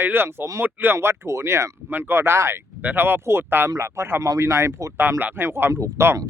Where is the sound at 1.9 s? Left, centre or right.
Right.